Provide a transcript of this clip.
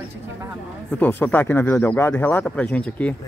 Doutor, o senhor está aqui na Vila Delgado, relata pra gente aqui.